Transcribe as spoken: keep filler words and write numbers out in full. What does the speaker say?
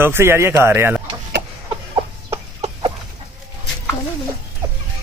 शौक से यार ये खा रहे हैं।